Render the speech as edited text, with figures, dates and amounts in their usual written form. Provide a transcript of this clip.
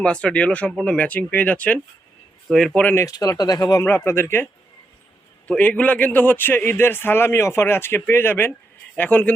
Mustard yellow সম্পূর্ণ matching পেয়ে যাচ্ছেন। তো এরপরে নেক্সট কালারটা দেখাবো আমরা আপনাদেরকে। তো এগুলা কিন্তু হচ্ছে ঈদের সালামি অফারে আজকে পেয়ে যাবেন। এখন কিন্তু।